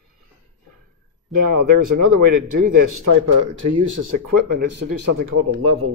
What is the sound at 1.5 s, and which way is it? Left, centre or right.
Speech, right.